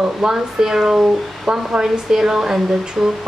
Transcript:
1.0 and 2.